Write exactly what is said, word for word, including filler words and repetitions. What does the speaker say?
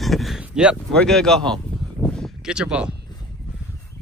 Yep, we're gonna go home. Get your ball.